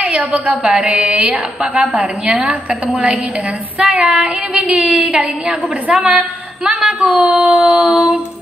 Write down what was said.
Ya apa kabar? Ya apa kabarnya? Ketemu lagi dengan saya, ini Vindi. Kali ini aku bersama mamaku.